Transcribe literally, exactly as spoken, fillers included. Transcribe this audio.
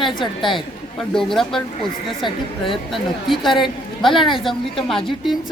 नाही चढतायत, पण डोंगरापर्यंत पोचण्यासाठी प्रयत्न नक्की करेन. मला नाही जमली तर माझी टीम.